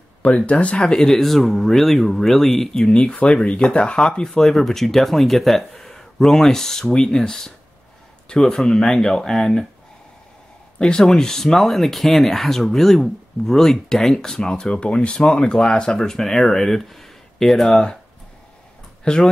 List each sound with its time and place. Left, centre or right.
0.5 s speech: left
0.9 s speech: centre
10.8 s speech: centre
19.1 s speech: centre